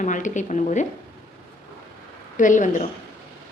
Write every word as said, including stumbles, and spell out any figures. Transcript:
Multiply பண்ணும்போது twelve வந்துடும்.